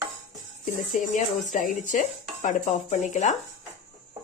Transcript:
இந்த சேமியா ரோஸ்ட் ஆயிடுச்சு. அடுப்பை ஆஃப் பண்ணிக்கலாம்.